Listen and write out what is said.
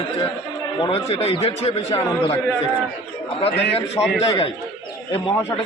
মনে হচ্ছে এটা ঈদের চেয়ে বেশি আনন্দ লাগতেছে এখানে। আপনারা দেখেন সব জায়গায় এই মহাসড়ক।